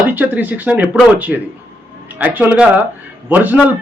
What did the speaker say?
ఆదిత్య 369 ఎప్పుడో వచ్చేది. యాక్చువల్గా ఒరిజినల్.